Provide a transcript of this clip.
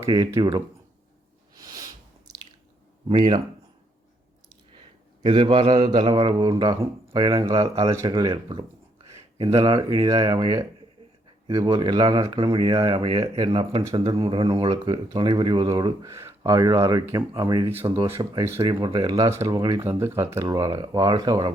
ஏற்றிவிடும். மீனம். எதிர்பாராத தனவரவு உண்டாகும். பயணங்களால் அலைச்சல்கள் ஏற்படும். இந்த நாள் இனிதாய் அமைய, இதுபோல் எல்லா நாட்களும் இனிதாய் அமைய என் அப்பன் செந்தில் முருகன் உங்களுக்கு துணை புரிவதோடு ஆயுள், ஆரோக்கியம், அமைதி, சந்தோஷம், ஐஸ்வர்யம் போன்ற எல்லா செல்வங்களையும் தந்து காத்தருள்வாராக. வாழ்க வளமுடன்.